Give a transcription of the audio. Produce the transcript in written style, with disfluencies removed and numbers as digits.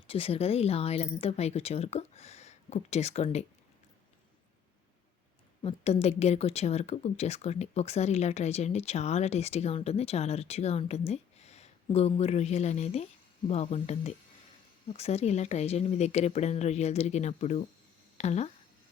చూసారు కదా, ఇలా ఆయిల్ అంతా పైకి వచ్చే వరకు కుక్ చేసుకోండి. మొత్తం దగ్గరకు వచ్చే వరకు కుక్ చేసుకోండి. ఒకసారి ఇలా ట్రై చేయండి, చాలా టేస్టీగా ఉంటుంది, చాలా రుచిగా ఉంటుంది. గోంగూర రొయ్యలు అనేది బాగుంటుంది. ఒకసారి ఇలా ట్రై చేయండి. మీ దగ్గర ఎప్పుడైనా రొయ్యలు దొరికినప్పుడు అలా.